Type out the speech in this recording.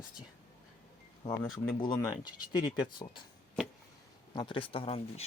Головне, щоб не було менше. 4500. На 300 грам більше.